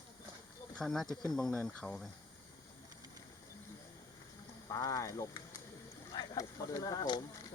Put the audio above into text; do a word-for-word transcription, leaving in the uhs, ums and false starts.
ข้าน่าจะขึ้นบงเนินเขาไป ไปหลบ หลบเขาเดินครับผม